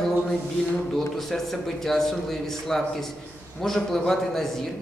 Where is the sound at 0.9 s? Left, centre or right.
Centre.